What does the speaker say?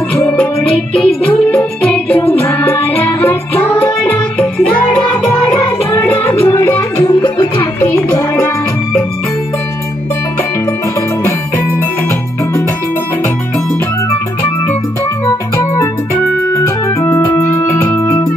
घोड़े की दुम पे जो मारा हथौड़ा, दौड़ा दौड़ा दौड़ा घोड़ा दुम उठा के दौड़ा।